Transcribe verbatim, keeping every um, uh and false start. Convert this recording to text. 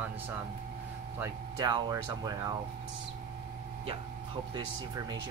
Some like Dell or somewhere else. Yeah, hope this information.